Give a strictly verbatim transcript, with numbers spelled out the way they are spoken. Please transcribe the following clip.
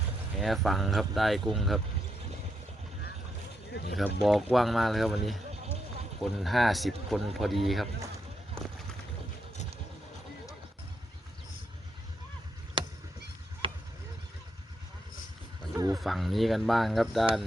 แหฟังครับได้กุ้งครับ นี่ครับบอกว้างมากเลยครับวันนี้ คนห้าสิบคนพอดีครับ มาดูฝั่งนี้กันบ้างครับด้าน